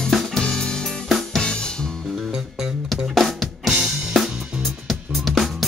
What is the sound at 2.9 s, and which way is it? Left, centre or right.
Music, centre.